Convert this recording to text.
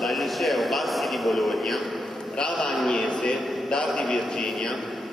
Dal Liceo Bassi di Bologna, Rava Agnese, Dardi Virginia,